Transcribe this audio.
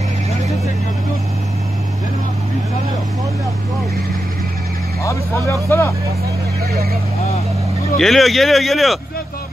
Terse çekiyor, bir dur. Benim bir çalıyor. Sol yap, sol. Abi sol yapsana. Geliyor, geliyor, geliyor. Güzel.